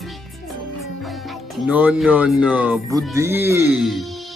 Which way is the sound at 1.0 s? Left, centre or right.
Centre.